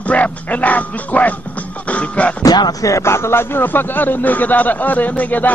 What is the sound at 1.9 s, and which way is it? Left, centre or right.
Music, left.